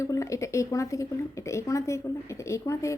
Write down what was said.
করলাম, এটা এই কোণা থেকে করলাম, এটা এই কোণা থেকে করলাম, এটা এই কোণা থেকে।